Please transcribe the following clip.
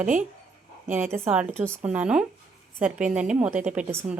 నేనైతే సాల్ట్ చూసుకున్నాను, సరిపోయిందండి. మూత అయితే పెట్టేసుకున్నాను.